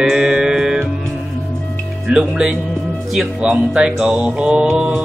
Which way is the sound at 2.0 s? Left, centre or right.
Centre.